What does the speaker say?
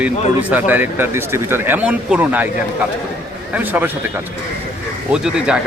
Producer, director, distributor এমন কোনো নাই যে আমি কাজ করি, আমি সবার সাথে কাজ করি। ও যদি জায়গা।